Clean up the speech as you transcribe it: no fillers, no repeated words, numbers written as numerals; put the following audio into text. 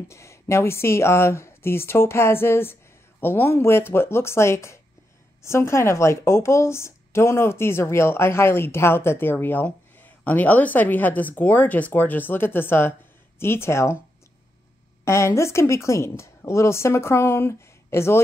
Now we see these topazes along with what looks like some kind of like opals. Don't know if these are real. I highly doubt that they're real. On the other side, we had this gorgeous, gorgeous, look at this detail. And this can be cleaned. A little Simichrome is all